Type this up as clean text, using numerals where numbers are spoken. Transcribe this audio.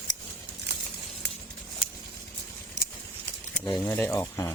เลยไม่ได้ออกหา